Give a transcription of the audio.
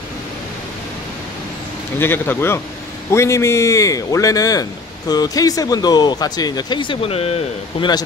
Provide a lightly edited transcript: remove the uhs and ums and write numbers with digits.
굉장히 깨끗하고요. 고객님이 원래는 그 K7도 같이 이제 K7을 고민하셨.